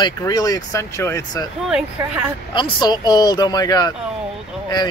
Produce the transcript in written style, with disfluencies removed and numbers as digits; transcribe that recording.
Like really accentuates it. Holy crap. I'm so old, oh my god. Old, old.